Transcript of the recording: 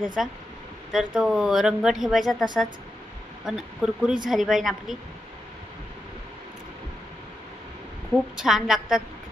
त्याचा, तर तो रंग ठेवायचा तसाच, पण कुरकुरीत झाली पाहिजे आपली. खूप छान लागतात.